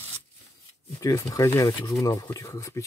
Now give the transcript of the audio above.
Интересно, хозяин этих журналов хоть их распечатал.